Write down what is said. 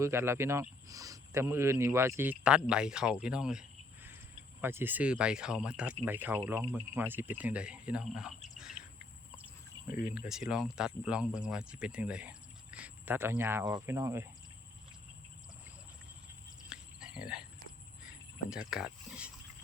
คือกันแล้วพี่น้อง แต่มื้ออื่นนี่ว่าสิตัดใบข้าวพี่น้องเอ้ย ว่าสิซื้อใบข้าวมาตัดใบข้าวลองเบิ่งว่าสิเป็นจั่งใดพี่น้อง เอา มื้ออื่นก็สิลองตัดลองเบิ่งว่าสิเป็นจั่งใด ตัดเอาหญ้าออกพี่น้องเอ้ย นี่แหละ บรรยากาศ